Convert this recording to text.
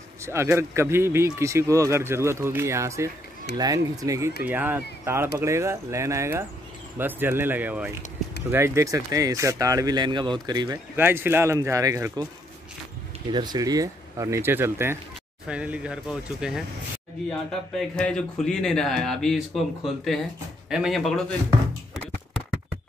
अगर कभी भी किसी को अगर ज़रूरत होगी यहाँ से लाइन खींचने की तो यहाँ तार पकड़ेगा, लाइन आएगा, बस जलने लगेगा भाई। तो गाइज देख सकते हैं इसका तार भी लाइन का बहुत करीब है। गाइज फिलहाल हम जा रहे हैं घर को, इधर सीढ़ी है और नीचे चलते हैं। फाइनली घर पहुँच चुके हैं। जी आटा पैक है जो खुल ही नहीं रहा है, अभी इसको हम खोलते हैं। ए मैया पकड़ो तो।